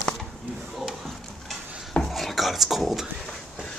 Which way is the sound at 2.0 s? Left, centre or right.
Centre.